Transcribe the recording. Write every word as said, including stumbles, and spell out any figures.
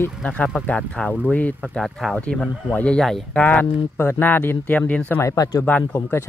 นะครับผักกาดขาวลุยผักกาดขาวที่มันหัวใหญ่ๆ การเปิดหน้าดินเตรียมดินสมัยปัจจุบันผมก็ใช้